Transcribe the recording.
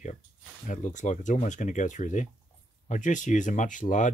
Yep, that looks like it's almost going to go through there. I just use a much larger